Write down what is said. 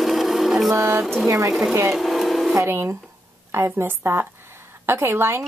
I love to hear my Cricut petting. I've missed that. Okay, line.